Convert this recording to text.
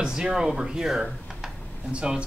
A 0 over here, and so it's